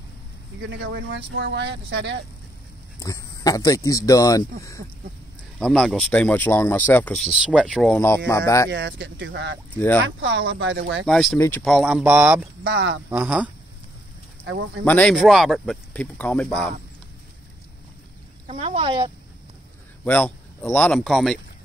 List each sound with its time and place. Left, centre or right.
0.7 s speech: right
3.0 s speech: centre
5.6 s speech: centre
8.6 s speech: right
9.8 s speech: centre
10.0 s speech: right
11.1 s speech: centre
12.6 s speech: right
13.1 s speech: centre
14.9 s speech: centre
18.5 s speech: right
20.1 s speech: centre